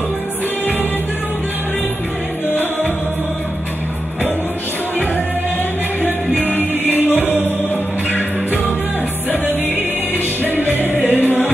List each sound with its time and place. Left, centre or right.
6.4 s music: left
10.1 s music: left